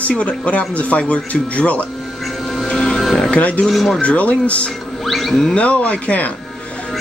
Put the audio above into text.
See what happens if I were to drill it. Can I do any more drillings? No, I can't.